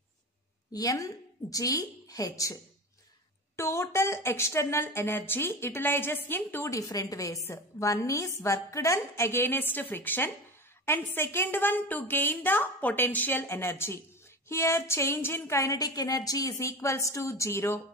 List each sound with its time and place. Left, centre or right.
0.7 s a woman's voice: left
3.5 s a woman's voice: left
6.7 s a woman's voice: left
15.8 s a woman's voice: left